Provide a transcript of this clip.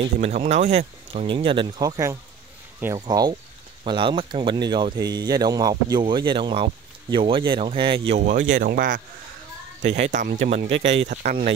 Thì mình không nói ha. Còn những gia đình khó khăn, nghèo khổ mà lỡ mắc căn bệnh này rồi thì giai đoạn 1, dù ở giai đoạn 1, dù ở giai đoạn 2, dù ở giai đoạn 3 thì hãy tầm cho mình cái cây thạch anh này.